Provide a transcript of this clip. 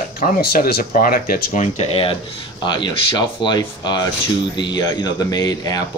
Caramel Set is a product that's going to add, shelf life to the the made apple.